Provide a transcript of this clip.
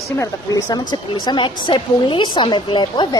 Σήμερα τα πουλήσαμε, ξεπουλήσαμε, ξεπουλήσαμε βλέπω.